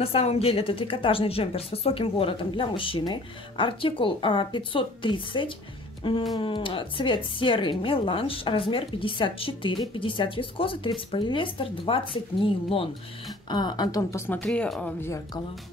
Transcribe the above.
На самом деле это трикотажный джемпер с высоким воротом для мужчины. Артикул 530. Цвет серый меланж, размер 54, 50 вискоза, 30 полиэстер, 20 нейлон. Антон, посмотри в зеркало.